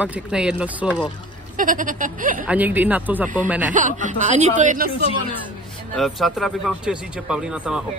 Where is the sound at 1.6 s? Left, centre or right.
Right.